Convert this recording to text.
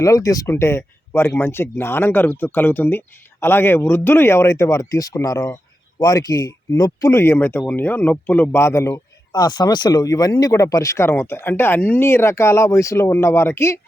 పిల్లలు తీసుకుంటే వారికి మంచి జ్ఞానం కలుగుతుంది. అలాగే వృద్ధులు ఎవరైతే వారు తీసుకున్నారో వారికి నొప్పులు ఏమైతే ఉన్నాయో నొప్పులు, బాధలు, ఆ సమస్యలు ఇవన్నీ కూడా పరిష్కారం అవుతాయి. అంటే అన్ని రకాల వయసులో ఉన్న వారికి.